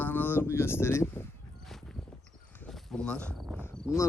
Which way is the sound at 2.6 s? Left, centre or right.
Centre.